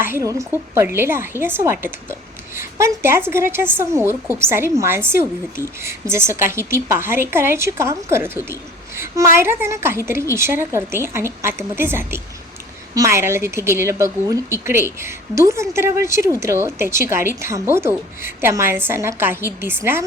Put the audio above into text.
बाहेरून खूप पडलेलं आहे असं वाटत होतं. पण त्याच घराच्या समोर खूप सारी माणसे उभी होती, जसं काही ती पहारे करायचे काम करत होती. मायरा त्यांना काहीतरी इशारा करते आणि आतमध्ये जाते. मायराला तिथे गेलेलं बघून इकडे दूर अंतरावरची रुद्र त्याची गाडी थांबवतो. त्या माणसांना काही दिसणार.